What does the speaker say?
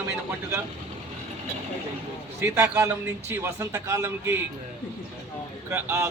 పండుగ. శీతాకాలం నుంచి వసంతకాలంకి.